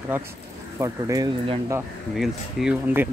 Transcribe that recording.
Crux for today's agenda. We'll see you on the